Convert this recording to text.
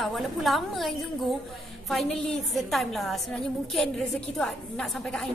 Walaupun lama Ain tunggu, finally it's the time lah. Sebenarnya mungkin rezeki tu nak sampai kat Ain.